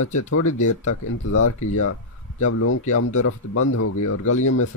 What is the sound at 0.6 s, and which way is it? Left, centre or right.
Speech, left.